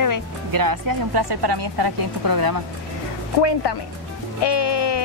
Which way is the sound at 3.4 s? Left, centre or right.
Left.